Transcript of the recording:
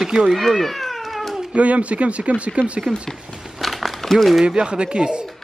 يويو يويو يويو، امسك امسك امسك امسك امسك. يويو يبي ياخذ كيس.